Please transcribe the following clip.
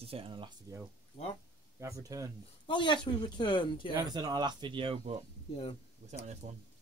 To say it in our last video. What? We have returned. Oh yes, we've returned. Yeah. We haven't said it on our last video, but yeah, we said it on this one.